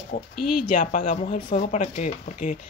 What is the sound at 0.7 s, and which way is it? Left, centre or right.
Speech, left.